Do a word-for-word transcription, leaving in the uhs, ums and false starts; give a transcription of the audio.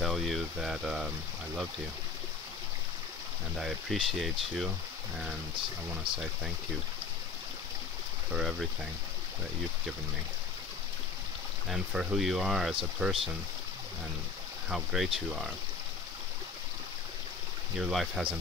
Tell you that um, I love you and I appreciate you, and I want to say thank you for everything that you've given me and for who you are as a person and how great you are. Your life hasn't